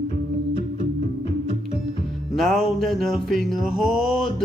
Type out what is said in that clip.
Now then a finger hold.